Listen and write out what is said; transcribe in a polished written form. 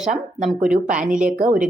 നമുക്കൊരു പാനിലേക്ക് ഒരു